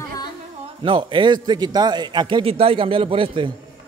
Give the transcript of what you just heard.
No, este quita, aquel quita y cambiarlo por este.